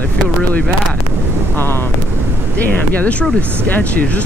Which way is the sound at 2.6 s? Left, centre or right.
Left.